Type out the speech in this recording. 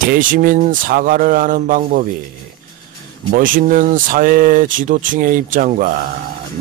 대시민 사과를 하는 방법이 멋있는 사회 지도층의 입장과.